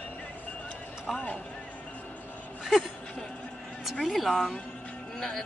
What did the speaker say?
Oh. It's really long. No.